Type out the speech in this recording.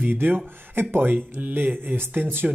Video e poi le estensioni.